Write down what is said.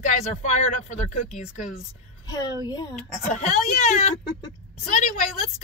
Guys are fired up for their cookies because hell yeah. So hell yeah. So anyway, let's